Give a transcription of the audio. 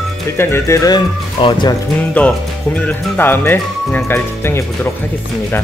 일단 얘들은 제가 좀 더 고민을 한 다음에 분양가를 책정해 보도록 하겠습니다.